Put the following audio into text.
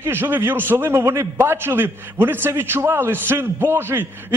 Які жили в Єрусалимі, вони бачили, вони це відчували. Син Божий.